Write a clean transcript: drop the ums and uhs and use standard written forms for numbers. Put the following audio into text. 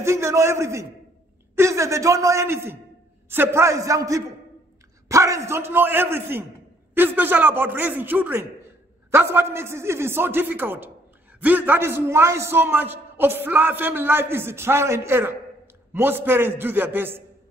Think they know everything. Is that they don't know anything. Surprise young people. Parents don't know everything, especially about raising children. That's what makes it even so difficult. That is why so much of family life is trial and error. Most parents do their best.